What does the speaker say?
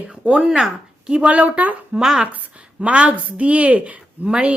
ওড়না, কি বলে ওটা, মাস্ক দিয়ে মানে।